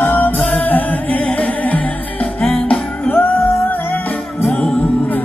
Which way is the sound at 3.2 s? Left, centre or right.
Left.